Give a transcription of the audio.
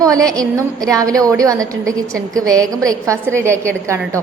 പോലെ ഇന്നും രാവിലെ ഓടി വന്നിട്ടുണ്ട് കിച്ചണിക്ക്. വേഗം ബ്രേക്ക്ഫാസ്റ്റ് റെഡിയാക്കി എടുക്കുകയാണ് കേട്ടോ.